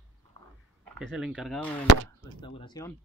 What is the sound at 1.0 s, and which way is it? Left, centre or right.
Speech, centre.